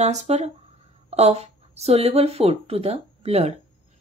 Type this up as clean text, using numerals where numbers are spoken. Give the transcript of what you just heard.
Transfer of soluble food to the blood.